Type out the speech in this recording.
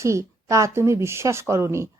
তা তুমি বিশ্বাস করনি।